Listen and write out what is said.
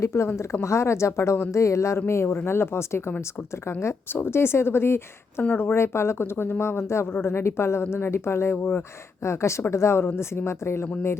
நடிப்பில் வந்திருக்க மகாராஜா படம் வந்து எல்லாருமே ஒரு நல்ல பாசிட்டிவ் கமெண்ட்ஸ் கொடுத்துருக்காங்க. ஸோ விஜய் சேதுபதி தன்னோட உழைப்பால் கொஞ்சம் கொஞ்சமாக வந்து அவரோட நடிப்பால் கஷ்டப்பட்டு தான் அவர் வந்து சினிமா துறையில் முன்னேறி.